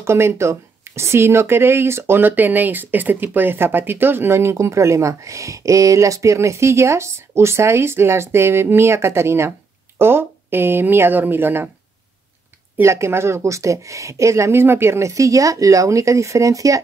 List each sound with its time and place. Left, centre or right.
0.0 s speech: right
12.8 s speech: right